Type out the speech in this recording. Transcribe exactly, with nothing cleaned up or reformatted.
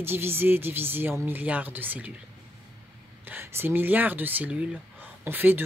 Divisé, divisé en milliards de cellules. Ces milliards de cellules ont fait de